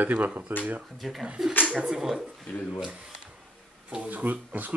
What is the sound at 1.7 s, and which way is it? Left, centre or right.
Speech, centre.